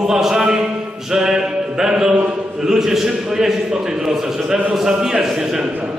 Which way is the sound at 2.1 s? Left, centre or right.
Right.